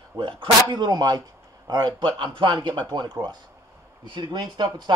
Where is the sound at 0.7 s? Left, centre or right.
Right.